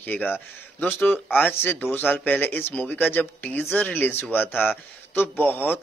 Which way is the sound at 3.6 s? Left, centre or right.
Left.